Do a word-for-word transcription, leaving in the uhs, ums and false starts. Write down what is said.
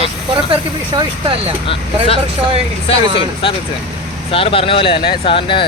കുറെ പേർക്ക് ഷോ ഇഷ്ടമല്ല, കുറെ പേർക്ക് ഷോ ഇഷ്ടമാണ്. സാർ ഒരു second, sir ഒരു second. Sir പറഞ്ഞ പോലെ തന്നെ സാറിന്റെ.